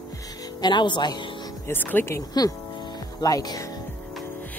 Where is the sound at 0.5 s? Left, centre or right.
Left.